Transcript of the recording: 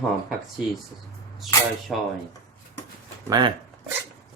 หอมผักชี ซอยๆ มา